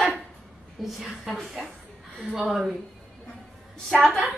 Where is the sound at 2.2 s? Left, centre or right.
Centre.